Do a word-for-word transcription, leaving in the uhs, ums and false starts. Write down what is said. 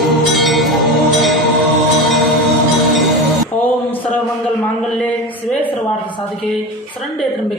ओम सर्वमंगल मांगल्ये शिवे सर्वार्थ साधिके शरण्ये त्र्यंबके।